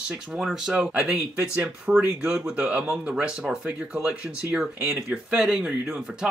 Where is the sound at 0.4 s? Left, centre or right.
Centre.